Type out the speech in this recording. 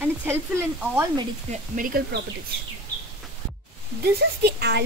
And it's helpful in all medical properties. This is the aloe.